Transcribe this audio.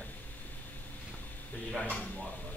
But you don't use white.